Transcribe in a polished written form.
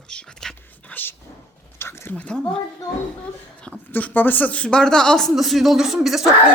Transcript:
Hadi gel yavaş. Çaktırma, tamam mı? Doldur. Tamam, dur babası su bardağı alsın da suyu doldursun bize sofrayı.